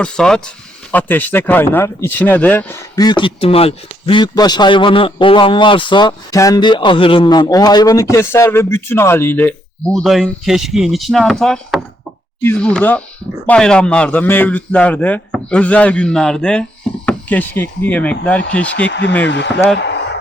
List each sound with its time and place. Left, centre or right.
0.0 s a man's voice: centre
18.9 s speech: left